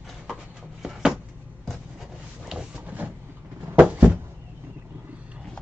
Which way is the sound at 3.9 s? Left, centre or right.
Centre.